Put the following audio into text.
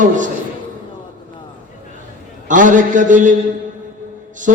আর একটা দিলেন।